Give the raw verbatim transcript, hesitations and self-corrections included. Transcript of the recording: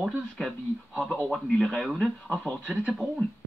Skal vi hoppe over den lille revne og fortsætte til broen.